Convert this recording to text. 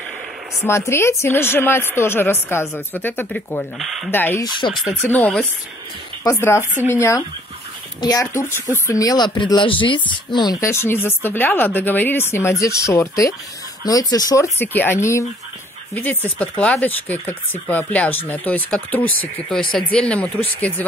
Смотреть и нажимать тоже рассказывать. Вот это прикольно. Да, и еще, кстати, новость. Поздравьте меня. Я Артурчику сумела предложить, ну, конечно, не заставляла, а договорились с ним одеть шорты. Но эти шортики, они, видите, с подкладочкой, как типа пляжные, то есть как трусики. То есть отдельно ему трусики одевать.